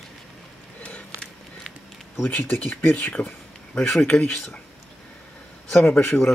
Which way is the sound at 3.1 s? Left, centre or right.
Left.